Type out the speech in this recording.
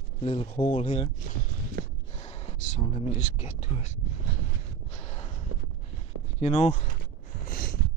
Little hole here. So let me just get to it. You know,